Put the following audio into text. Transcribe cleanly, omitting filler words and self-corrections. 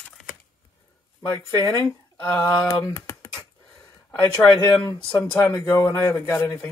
Mike Fanning. I tried him some time ago and I haven't got anything.